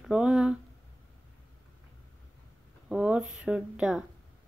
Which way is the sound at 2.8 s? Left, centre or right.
Centre.